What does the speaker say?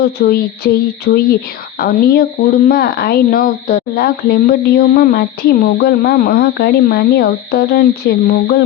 જોઈએ. અન્ય કુળમાં આય ન અવતરે. લાખ લીંબડીઓમાંથી મોગલ મા મહાકાળી માની અવતરણ છે. મોગલ.